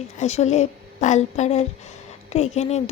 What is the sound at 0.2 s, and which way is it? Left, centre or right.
Speech, left.